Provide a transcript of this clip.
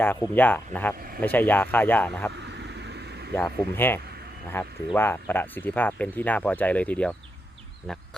ยาคุมหญ้านะครับ ไม่ใช่ยาฆ่าหญ้านะครับ ยาคุมแห้งนะครับ ถือว่าประสิทธิภาพเป็นที่น่าพอใจเลยทีเดียว นะ